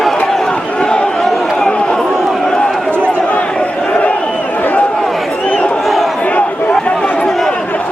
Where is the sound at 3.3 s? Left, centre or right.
Left.